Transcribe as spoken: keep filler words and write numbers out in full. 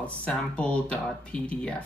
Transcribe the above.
sample dot P D F.